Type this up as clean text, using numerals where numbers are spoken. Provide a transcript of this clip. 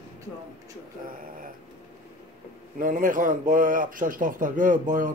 Tramp çokə. No, nımexand, boy əpşəş taxtəqo, boy.